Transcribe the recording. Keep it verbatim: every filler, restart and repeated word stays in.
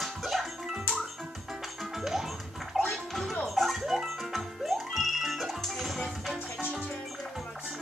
Good noodle. And if the touchy timer wants to.